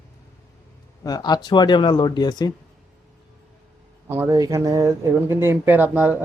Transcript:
800 ওয়াটই আমরা লোড দিয়েছি। আমাদের এখানে এখন কিন্তু এম্পিয়ার আপনার।